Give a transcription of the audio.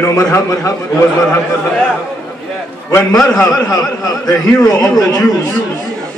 Know Marhab? Who was Marhab? When Marhab, the hero of the Jews,